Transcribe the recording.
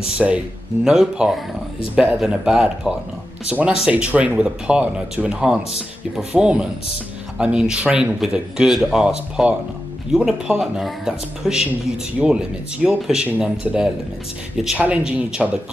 Say, no partner is better than a bad partner. So when I say train with a partner to enhance your performance, I mean train with a good ass partner. You want a partner that's pushing you to your limits, you're pushing them to their limits. You're challenging each other.